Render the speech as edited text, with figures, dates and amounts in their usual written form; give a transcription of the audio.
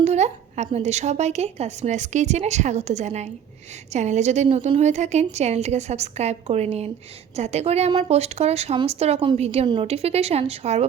বন্ধুরা, আপনাদের সবাইকে কাশ্মীরাস কিচেনে স্বাগত জানাই। চ্যানেলে যদি নতুন হয়ে থাকেন, চ্যানেলটিকে সাবস্ক্রাইব করে নিন, যাতে করে আমার পোস্ট করা সমস্ত রকম ভিডিওর নোটিফিকেশান।